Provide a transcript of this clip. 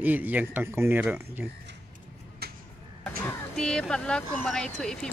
Ïeng tang kumne ruh ïeng. Te paralok kumba nga ïathuh ïa phi.